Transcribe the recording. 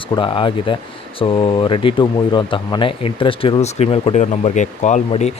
ಕೂಡ ಆಗಿದೆ. So ready to move ಇರುವಂತಹ ಮನೆ. ಇಂಟ್ರೆಸ್ಟ್ ಇರೋರು ಸ್ಕ್ರೀನ್ ಮೇಲೆ ಕೊಟ್ಟಿರೋ ನಂಬರ್ಗೆ ಕಾಲ್ ಮಾಡಿ.